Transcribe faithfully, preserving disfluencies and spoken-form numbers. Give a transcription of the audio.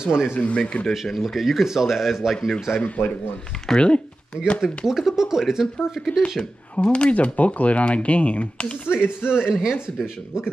This one is in mint condition. Look at, you can sell that as like new because I haven't played it once. Really? And you got the look at the booklet. It's in perfect condition. Who reads a booklet on a game? This is like, it's the enhanced edition. Look at